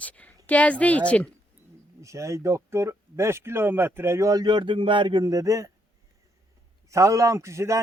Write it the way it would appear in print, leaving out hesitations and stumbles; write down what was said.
Gezdiği için. Şey doktor 5 kilometre yol gördün her gün dedi. Sağlam kişiden.